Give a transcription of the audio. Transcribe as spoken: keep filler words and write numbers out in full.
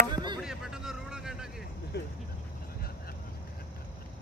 പെട്ടെന്ന് റൂളൊക്കെ ഉണ്ടാക്കി.